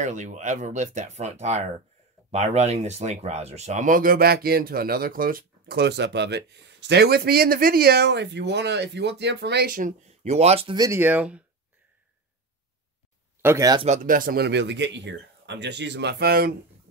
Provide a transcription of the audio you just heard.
Rarely will ever lift that front tire by running this LinkRiser. So I'm gonna go back into another close-up of it. Stay with me in the video if you want the information. You watch the video. Okay, that's about the best I'm gonna be able to get you here. I'm just using my phone.